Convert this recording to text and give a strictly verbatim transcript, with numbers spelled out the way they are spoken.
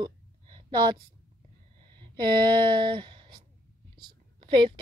Not uh, Faith.